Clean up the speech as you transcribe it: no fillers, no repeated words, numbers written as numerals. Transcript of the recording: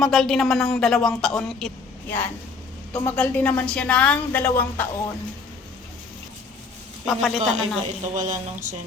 Tumagal din naman ng 2 taon. Yan. Tumagal din naman siya ng 2 taon. Papalitan na natin. Ito, wala nang.